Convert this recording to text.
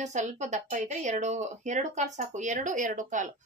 ಸ್ವಲ್ಪ ದಪ್ಪ ಇದ್ರೆ 2 2.25 ಸಾಕು, 2 2.25.